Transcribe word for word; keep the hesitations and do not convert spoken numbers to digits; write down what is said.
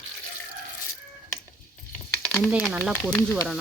வெந்தயம் நல்லா பொரிஞ்சு வரணும்.